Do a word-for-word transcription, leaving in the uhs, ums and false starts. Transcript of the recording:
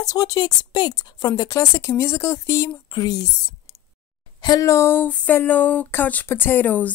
That's what you expect from the classic musical theme, Grease. Hello, fellow couch potatoes.